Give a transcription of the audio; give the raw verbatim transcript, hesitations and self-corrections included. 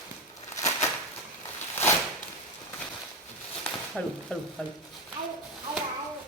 हळू हळू हळू.